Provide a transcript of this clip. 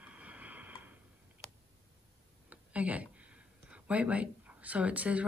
Okay, wait, wait. So it says